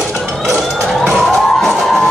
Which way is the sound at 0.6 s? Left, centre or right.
Centre.